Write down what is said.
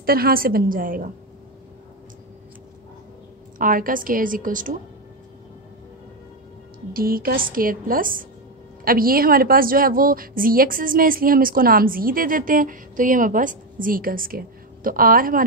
तरह से बन जाएगा, आर का square is equals to D का स्क्वायर प्लस, अब ये हमारे पास जो है वो z axis में, इसलिए हम इसको नाम z दे देते हैं, तो ये हमारे पास z का स्क्वायर, तो आर हमारे।